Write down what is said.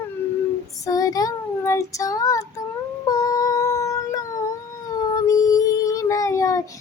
സ്വരങ്ങൾ ചാർത്തുമ്പോൾ വീണയായി.